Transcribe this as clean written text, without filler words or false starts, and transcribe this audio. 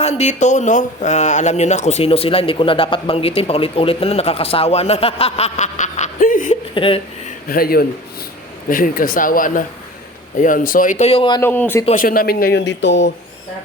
Dito, no? Alam nyo na kung sino sila, hindi ko na dapat banggitin, paulit-ulit na lang, nakakasawa na. Ayun. Kasawa na. Ayun. So, ito yung anong sitwasyon namin ngayon dito.